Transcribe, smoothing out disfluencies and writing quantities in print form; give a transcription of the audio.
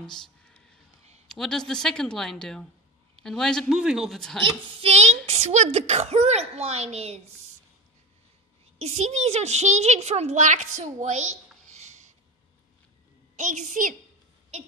What does the second line do? And why is it moving all the time? It thinks what the current line is. You see these are changing from black to white? And you can see it.